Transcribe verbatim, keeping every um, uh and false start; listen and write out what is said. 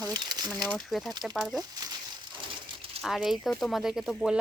মানে ও শুয়ে থাকতে পারবে। আর এই তো তোমাদেরকে তো বললাম।